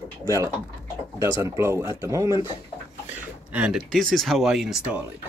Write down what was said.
Well, doesn't blow at the moment. And this is how I install it.